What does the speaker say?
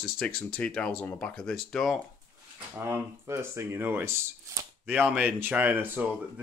To stick some tea towels on the back of this door. First thing you notice, they are made in China, so